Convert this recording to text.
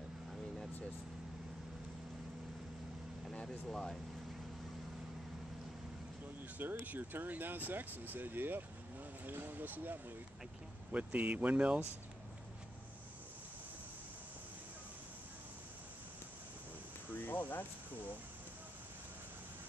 I mean, that's just, and that is life. Are you serious? You're turning down sex? And he said, yep. No, I didn't want to go see that movie. I can't. With the windmills. Tree. Oh, that's cool.